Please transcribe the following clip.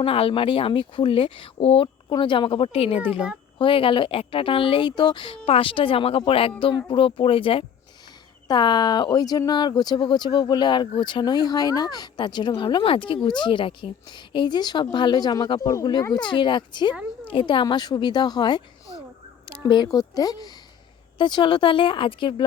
আলমারি আমি খুললে ও কোনো জামা কাপড় টেনে দিল, হয়ে গেল। একটা টানলেই তো পাঁচটা জামা কাপড় একদম পুরো পড়ে যায়। তা ওই জন্য আর গোছাবো গোছাবো বলে আর গোছানোই হয় না। তার জন্য ভাবলাম আজকে গুছিয়ে রাখি। এই যে সব ভালো জামা কাপড়গুলো গুছিয়ে রাখছি, এতে আমার সুবিধা হয় বের করতে। তা চলো তাহলে আজকের।